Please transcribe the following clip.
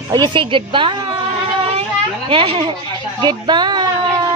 Oh, you say goodbye. Goodbye.